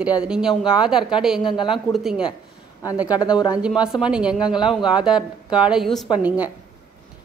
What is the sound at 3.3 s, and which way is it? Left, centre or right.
Speech, centre.